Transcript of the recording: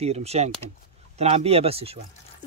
كثير مشانكن تنعبيها بس شوي.